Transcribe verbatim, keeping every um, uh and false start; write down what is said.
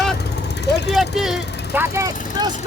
এটি একটি ঢাকা এক্সপ্রেস।